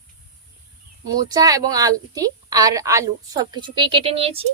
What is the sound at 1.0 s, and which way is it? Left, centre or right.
A woman's voice, centre.